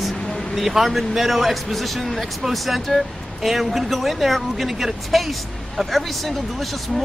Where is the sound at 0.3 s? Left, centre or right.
Centre.